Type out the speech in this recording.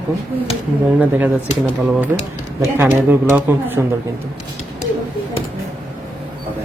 জানি না দেখা যাচ্ছে কিনা ভালোভাবে, কানের দুলগুলো খুব সুন্দর কিন্তু।